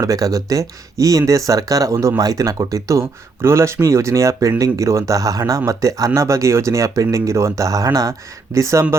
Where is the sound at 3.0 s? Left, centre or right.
Right.